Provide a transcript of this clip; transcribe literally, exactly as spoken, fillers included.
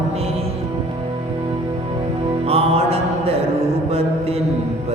நீ ஆனந்த ரூபத்தின்.